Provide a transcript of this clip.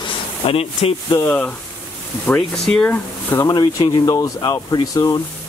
I didn't tape the brakes here because I'm going to be changing those out pretty soon.